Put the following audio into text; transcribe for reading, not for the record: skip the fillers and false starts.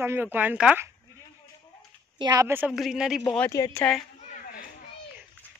स्वामी भगवान का। यहाँ पे सब ग्रीनरी बहुत ही अच्छा है।